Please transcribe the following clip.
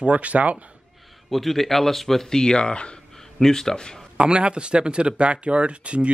Works out, we'll do the Ellus with the new stuff. I'm gonna have to step into the backyard to